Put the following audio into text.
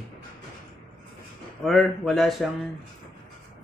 Or wala siyang.